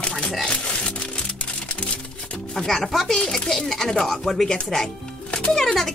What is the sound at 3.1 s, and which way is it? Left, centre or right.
Speech, centre.